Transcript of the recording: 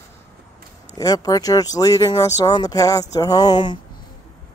Yep, Richard's leading us on the path to home.